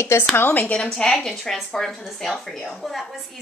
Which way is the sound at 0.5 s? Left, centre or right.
Left.